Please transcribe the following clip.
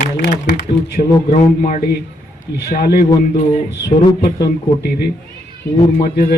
ಎಲ್ಲ ಬಿಟ್ಟು ಚಲೋ ಗ್ರೌಂಡ್ ಮಾಡಿ ಈ ಶಾಲೆಗೊಂದು ಸ್ವರೂಪ ತಂದು ಕೊಟ್ಟಿರಿ. ಊರ ಮಧ್ಯದಲ್ಲಿ.